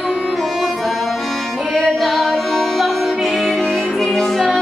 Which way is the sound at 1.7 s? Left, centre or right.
Centre.